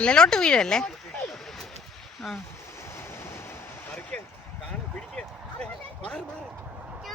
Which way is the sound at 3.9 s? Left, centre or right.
Centre.